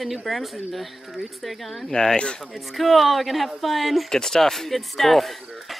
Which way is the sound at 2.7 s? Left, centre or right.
Centre.